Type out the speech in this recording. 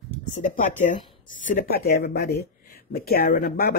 See the pot here? See the pot here, everybody. Mi carry run a barber